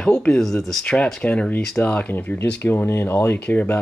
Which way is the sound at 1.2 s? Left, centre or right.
Left.